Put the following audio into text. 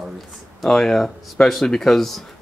Oh yeah, especially because